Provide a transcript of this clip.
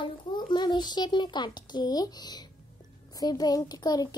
आलू को मैं इस शेप में काट के फिर पेंट करके।